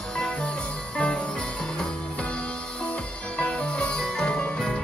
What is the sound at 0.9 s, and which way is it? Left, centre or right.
Music, left.